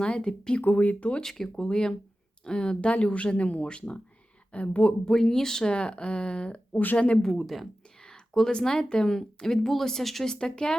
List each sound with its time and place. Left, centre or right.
0.0 s speech: left
0.8 s speech: left
1.2 s speech: centre; by 4.9 s left
5.0 s speech: centre; by 7.2 s left
7.2 s speech: centre
7.4 s speech: centre
8.5 s speech: centre
10.2 s speech: centre